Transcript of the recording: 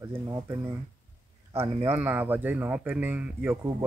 Vaginal opening. Ah, nimeona vaginal opening hiyo kubwa.